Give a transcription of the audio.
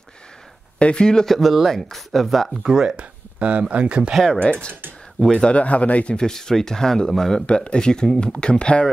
If you look at the length of that grip and compare it with, I don't have an 1853 to hand at the moment, but if you can compare